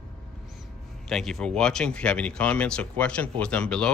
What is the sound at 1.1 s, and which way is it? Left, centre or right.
Speech, centre.